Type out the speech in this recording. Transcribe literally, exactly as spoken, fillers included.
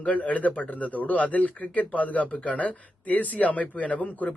எழுதப்பட்டிருந்ததோடு அதில் கிரிக்கெட் பாதுகாப்புக்கான தேசிய அமைப்பு எனவும் குறிப்பிடப்பட்டிருந்தது.